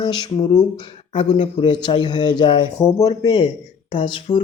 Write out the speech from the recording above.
হাঁস মুরগ আগুনে পুড়ে ছাই হয়ে যায়। খবর পেয়ে তাজপুর।